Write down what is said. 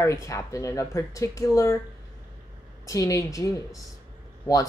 Captain and a particular teenage genius. Once